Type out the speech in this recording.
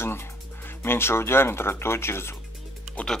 Меньшего диаметра, то через вот